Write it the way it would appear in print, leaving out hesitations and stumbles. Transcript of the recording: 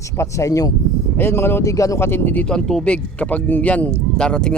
Spot sa inyo. Ayan mga lodi, gano'ng katindi dito ang tubig kapag yan darating.